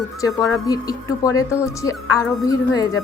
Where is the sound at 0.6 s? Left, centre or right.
Centre.